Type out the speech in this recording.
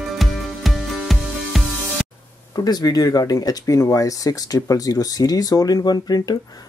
Today's video regarding HP Envy 6000 series all-in-one printer.